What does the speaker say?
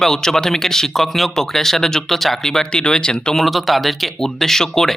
বা উচ্চ প্রাথমিকের শিক্ষক নিয়োগ প্রক্রিয়ার সাথে যুক্ত চাকরি প্রার্থী রয়েছেন, তো মূলত তাদেরকে উদ্দেশ্য করে।